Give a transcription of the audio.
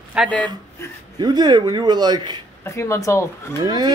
I did. You did when you were like a few months old. Yeah.